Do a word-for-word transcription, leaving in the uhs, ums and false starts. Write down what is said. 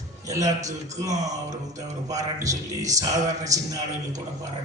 எல்லாத்துக்கும் அவர் வந்து அவர் பாராட்டு சொல்லி, சாதாரண சின்ன ஆளுகளுக்கு கூட பாராட்டு.